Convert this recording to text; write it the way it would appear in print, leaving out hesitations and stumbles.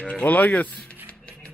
Kolay gelsin.